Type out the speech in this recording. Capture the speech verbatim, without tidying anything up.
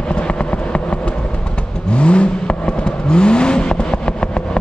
(no speech)